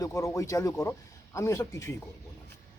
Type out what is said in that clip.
করো, ওই চালু করো। আমি এসব কিছুই করবো না।